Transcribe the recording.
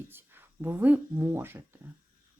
Бо ви можете.